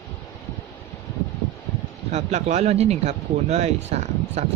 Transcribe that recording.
ครับหลักร้อยรางวัลที่1ครับคูณด้วย3 3